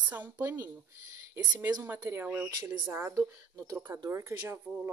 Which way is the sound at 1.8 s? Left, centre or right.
Right.